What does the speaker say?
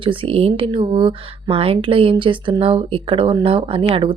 చూసి ఏంటి నువ్వు మా ఇంట్లో ఏం చేస్తున్నావు, ఇక్కడ ఉన్నావు అని అడుగుతాడు.